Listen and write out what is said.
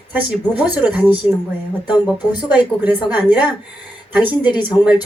사실 무보수로 다니시는 거예요. 어떤 뭐 보수가 있고 그래서가 아니라 당신들이 정말.